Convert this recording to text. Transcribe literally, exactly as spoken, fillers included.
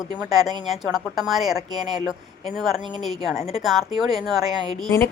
ബുദ്ധിമുട്ടായിരുന്നെങ്കിൽ ഞാൻ ചുണക്കുട്ടന്മാരെ ഇറക്കിയേനെയല്ലോ എന്ന് പറഞ്ഞിങ്ങനെ ഇരിക്കുകയാണ്. എന്നിട്ട് കാർത്തിയോട് എന്ന് പറയാം, എടി നിനക്ക്.